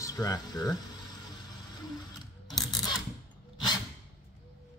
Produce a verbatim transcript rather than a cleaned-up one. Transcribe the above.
Extractor.